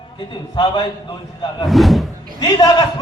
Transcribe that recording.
किती 6 बाय 2ची जागा असते. ती जागा.